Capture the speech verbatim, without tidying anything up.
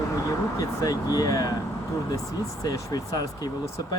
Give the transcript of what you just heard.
У мої руки, це є Tour de Suisse, це є швейцарський велосипед.